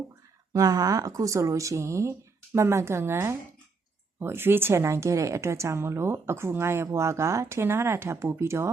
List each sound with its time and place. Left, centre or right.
0.5 s speech: right